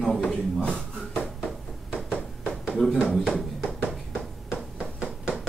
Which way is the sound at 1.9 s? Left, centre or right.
Centre.